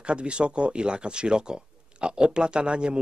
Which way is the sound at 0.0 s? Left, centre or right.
Right.